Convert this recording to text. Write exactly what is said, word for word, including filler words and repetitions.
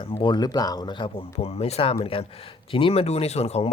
บนหรือเปล่านะครับผมผมไม่ทราบเหมือนกัน ทีนี้มาดูในส่วนของ